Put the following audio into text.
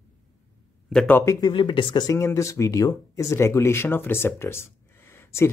The topic we will be discussing in this video is regulation of receptors. See,